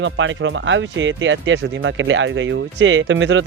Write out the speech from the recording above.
પાણી છોડવામાં આવ્યું છે તે અત્યાર સુધીમાં કેટલે આવી ગયું છે. તો મિત્રો.